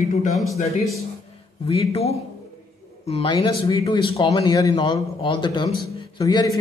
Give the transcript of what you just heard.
V2 terms, that is V2 minus V2 is common here in all the terms. So here if you